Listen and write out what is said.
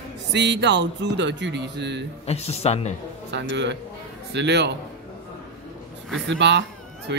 C 到猪的距离是？哎，是3呢。 3对不对？16、18除。